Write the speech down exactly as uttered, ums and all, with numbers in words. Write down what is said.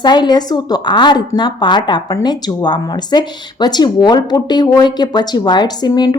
ઘસાઈ લેશું તો આ રીતના પાર્ટ આપણને જોવા મળશે. પછી વોલ પુટ્ટી હોય કે પછી વ્હાઇટ સિમેન્ટ.